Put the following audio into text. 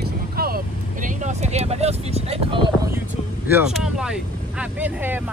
My car. And then you know what I'm saying, everybody else fixing their car on YouTube. Yeah. So I'm like, I've been had my